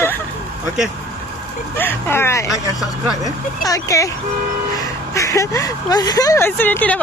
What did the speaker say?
Okay. Alright. Like and subscribe eh. Okay. Maksudnya nanti dapat.